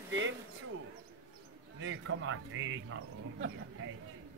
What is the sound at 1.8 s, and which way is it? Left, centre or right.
Speech, right.